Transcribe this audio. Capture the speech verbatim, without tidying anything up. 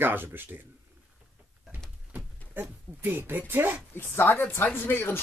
Gage bestehen. Wie bitte? Ich sage, zeigen Sie mir Ihren